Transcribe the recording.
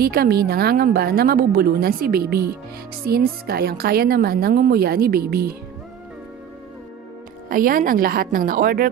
Kami nangangamba na mabubulunan si baby since kayang-kaya naman ng ngumuya ni baby. Ayan ang lahat ng na-order.